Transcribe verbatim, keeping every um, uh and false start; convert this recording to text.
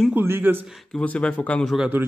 Cinco ligas que você vai focar no jogador.